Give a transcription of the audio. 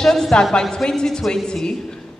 That by 2020,